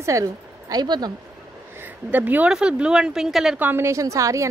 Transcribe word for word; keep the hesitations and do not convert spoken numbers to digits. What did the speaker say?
Sir అయిపోతాం. The beautiful blue and pink colour combination saree.